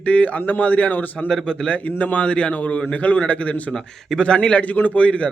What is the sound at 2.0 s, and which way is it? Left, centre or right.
A man's voice, left.